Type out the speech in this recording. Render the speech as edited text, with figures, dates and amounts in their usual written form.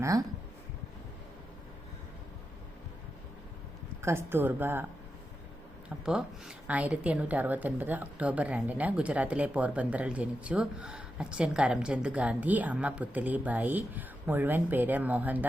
കസ്തൂർബ. അപ്പോൾ 1869 ഒക്ടോബർ 2-ന് ഗുജറാത്തിലെ പോർബന്തറിൽ ജനിച്ചു. അച്ഛൻ കരംചന്ദ് ഗാന്ധി, അമ്മ പുത്തലിബായി. മുഴുവൻ പേര് മോഹൻദാസ്.